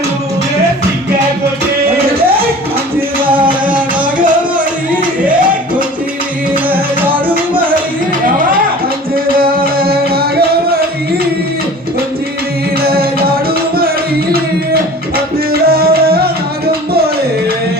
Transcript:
சிங்கக்குட்டி. அஞ்சு நாள நாகமணி கொஞ்சி விளையாடுமடி. அஞ்சு நாள நாகமணி கொஞ்சி விளையாடுமடி. 10 நாள நாகம் போலே.